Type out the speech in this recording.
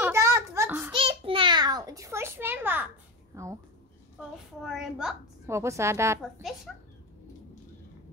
Dat, wat is dit nou? Het is voor zwembad. เอา Of voor een bad? ว่าภาษาดัต Voor vissen?